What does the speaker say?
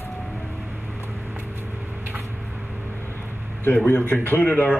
Okay, we have concluded our